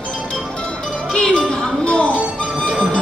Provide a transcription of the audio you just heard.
救人哦！